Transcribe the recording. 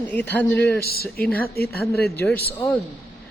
800 years old.